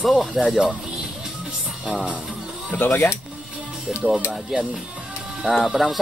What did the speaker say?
Bawah sahaja. Ketua bahagian? Ketua bahagian Padang Besar.